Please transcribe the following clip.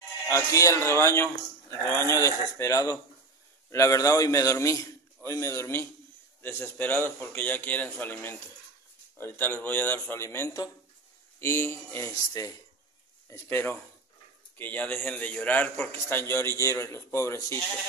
Aquí el rebaño desesperado. La verdad hoy me dormí desesperados porque ya quieren su alimento. Ahorita les voy a dar su alimento y espero que ya dejen de llorar porque están llorando y llorando los pobrecitos.